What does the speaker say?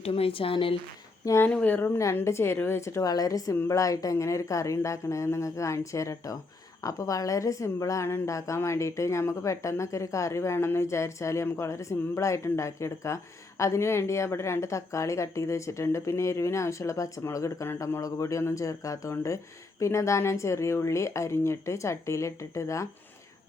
To my channel. ഞാൻ വെറും രണ്ട് ചേരുവ വെച്ചിട്ട് വളരെ സിമ്പിളായിട്ട് എങ്ങനെ ഒരു കറി ഉണ്ടാക്കണതെന്ന് നിങ്ങൾക്ക് കാണിച്ചു തരാം കേട്ടോ. അപ്പോൾ വളരെ സിമ്പിളാണ് ഉണ്ടാക്കാൻ വേണ്ടിയിട്ട്. നമുക്ക് പെട്ടെന്നൊക്കെ ഒരു കറി വേണമെന്ന് വിചാരിച്ചാൽ നമുക്ക് വളരെ സിമ്പിളായിട്ട് ഉണ്ടാക്കിയെടുക്കാം. അതിന് വേണ്ടി അവിടെ രണ്ട് തക്കാളി കട്ട് ചെയ്ത് വെച്ചിട്ടുണ്ട്. പിന്നെ എരിവിന് ആവശ്യമുള്ള പച്ചമുളക് എടുക്കണം കേട്ടോ, മുളക് പൊടിയൊന്നും ചേർക്കാത്തതുകൊണ്ട്. പിന്നെ ഇതാ ഞാൻ ചെറിയ ഉള്ളി അരിഞ്ഞിട്ട് ചട്ടിയിലിട്ടിട്ട് ഇതാ.